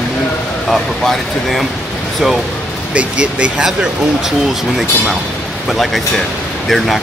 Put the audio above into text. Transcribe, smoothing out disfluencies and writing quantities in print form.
Provided to them. So they have their own tools when they come out. But like I said, they're not.